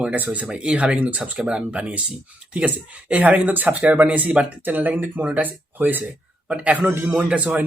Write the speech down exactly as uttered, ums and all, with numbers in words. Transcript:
Monetize হয়েছে ভাই। এইভাবে কিন্তু সাবস্ক্রাইবার আমি বানিয়েছি, ঠিক আছে? এইভাবে কিন্তু সাবস্ক্রাইবার বানিয়েছি, বাট চ্যানেলটা কিন্তু মনিটাইজ হয়েছে, বাট এখনও ডিমনিটাইজ হয়নি।